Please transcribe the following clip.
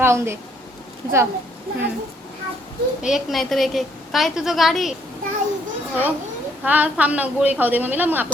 राहून दे, जा. एक नाही तर एक एक. काय तुझं गाडी? हो हा, थांब ना, गोळी खाऊ दे मम्मीला, मग आपण.